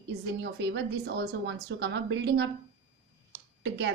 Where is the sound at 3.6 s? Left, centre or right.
Right.